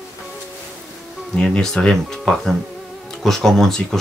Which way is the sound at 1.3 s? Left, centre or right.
Centre.